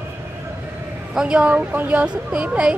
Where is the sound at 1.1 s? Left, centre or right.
Centre.